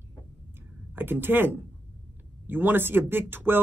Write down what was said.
I contend you want to see a Big 12